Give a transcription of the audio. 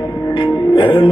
And